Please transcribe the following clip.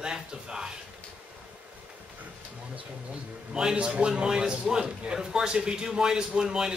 Left of that? Minus 1, 1, 0. Minus 1, minus 1. But of course, if we do minus 1 minus